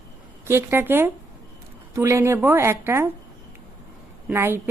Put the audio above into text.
কেকটাকে তুলে নেব একটা নাইফে।